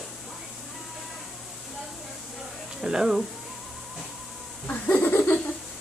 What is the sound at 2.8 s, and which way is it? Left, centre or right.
Speech, centre.